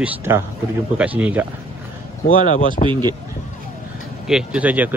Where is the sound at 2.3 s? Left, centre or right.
Left.